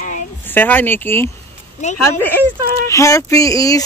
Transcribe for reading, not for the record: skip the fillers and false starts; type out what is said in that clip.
Say hi, Nikki. Happy Easter. Happy Easter.